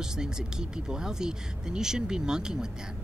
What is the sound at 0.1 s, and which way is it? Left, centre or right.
Speech, centre.